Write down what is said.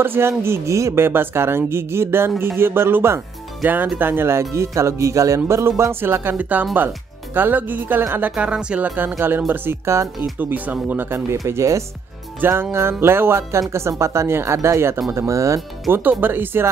Kebersihan gigi, bebas karang gigi dan gigi berlubang. Jangan ditanya lagi, kalau gigi kalian berlubang silakan ditambal. Kalau gigi kalian ada karang silakan kalian bersihkan, itu bisa menggunakan BPJS. Jangan lewatkan kesempatan yang ada ya teman-teman untuk beristirahat.